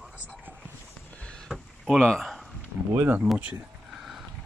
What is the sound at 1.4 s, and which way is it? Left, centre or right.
Rowboat, centre.